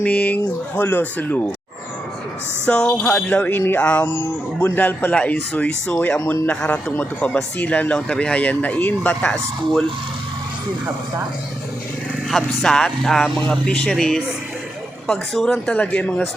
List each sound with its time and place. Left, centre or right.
0.0 s speech: left
0.8 s speech: left
2.6 s speech: centre
3.2 s speech: left
6.5 s speech: centre
6.9 s speech: left
12.3 s speech: centre
15.8 s speech: left